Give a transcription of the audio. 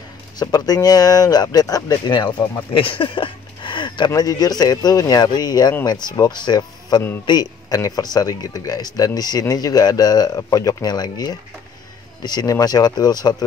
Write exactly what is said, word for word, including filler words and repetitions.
Sepertinya nggak update-update ini Alfamart guys. Karena jujur saya itu nyari yang Matchbox tujuh puluh anniversary gitu guys. Dan di sini juga ada pojoknya lagi ya. Di sini masih Hot Wheels Hot.